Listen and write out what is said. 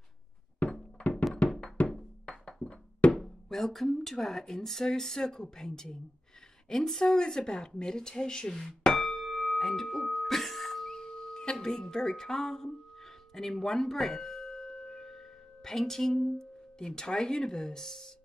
Welcome to our Enso circle painting. Enso is about meditation and being very calm and in one breath painting the entire universe.